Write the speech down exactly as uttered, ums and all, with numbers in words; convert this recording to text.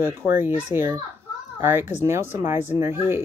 Aquarius here. All right, because now somebody's in their head.